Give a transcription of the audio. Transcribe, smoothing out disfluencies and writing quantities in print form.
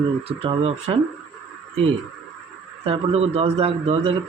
উত্তরটা হবে option A. তারপর দেখো 10 দাগ, 10 দাগের।